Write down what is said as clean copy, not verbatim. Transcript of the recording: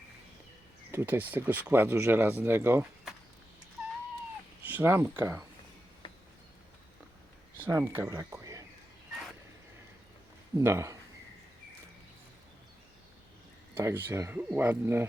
Tutaj z tego składu żelaznego szramka. Szramka brakuje. No. Także ładne.